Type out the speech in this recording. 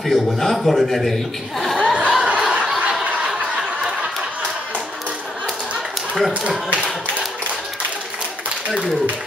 Feel when I've got an headache. Thank you.